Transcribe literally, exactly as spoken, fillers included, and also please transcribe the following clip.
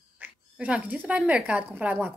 Eu já que dia você vai no mercado comprar alguma